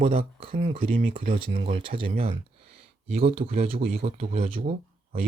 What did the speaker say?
보다 큰 그림이 그려지는 걸 찾으면 이것도 그려지고 이것도 그려지고.